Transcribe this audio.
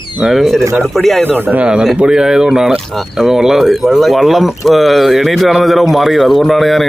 ശരി, നടുപ്പടി ആയതുകൊണ്ട്. നടുപ്പടി ആയതുകൊണ്ടാണ്. അപ്പൊ വള്ളം എണീറ്റ് കാണുന്ന ചിലപ്പോൾ മറിയും. അതുകൊണ്ടാണ് ഞാൻ.